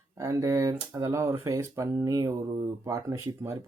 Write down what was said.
And அதெல்லாம் ஒரு face பண்ணி ஒரு பார்ட்னர்ஷிப் மாதிரி.